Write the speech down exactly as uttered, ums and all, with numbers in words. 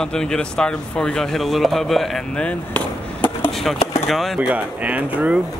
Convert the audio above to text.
Something to get us started before we go hit a little hubba, and then just gonna keep it going. We got Andrew.